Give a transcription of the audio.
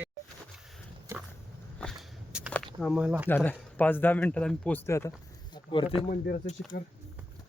आम्हाला झालं, 5-10 मिनिटात आम्ही पोचतोय आता वरती. मंदिराचं शिखर.